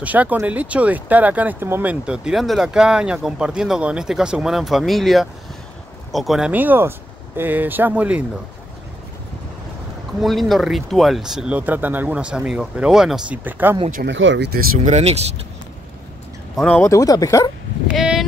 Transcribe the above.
Ya con el hecho de estar acá en este momento, tirando la caña, compartiendo con, en este caso, como en familia o con amigos, ya es muy lindo. Como un lindo ritual lo tratan algunos amigos. Pero bueno, si pescás mucho mejor, ¿viste? Es un gran éxito. ¿O no? ¿Vos te gusta pescar?